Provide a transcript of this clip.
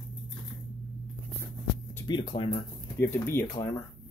To beat a climber, you have to be a climber.